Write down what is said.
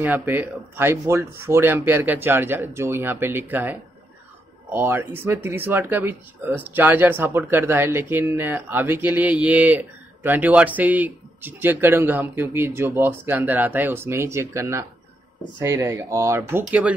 यहाँ पे 5 volt 4 ampere का चार्जर जो यहाँ पे लिखा है, और इसमें 30 वाट का भी चार्जर सपोर्ट करता है, लेकिन अभी के लिए ये 20 वाट से ही चेक करूँगा हम, क्योंकि जो बॉक्स के अंदर आता है उसमें ही चेक करना सही रहेगा। और भूख केबल।